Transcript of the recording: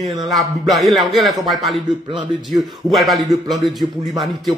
Dans la Bible. Et là, on va parler de plan de Dieu, ou va parler de plan de Dieu pour l'humanité.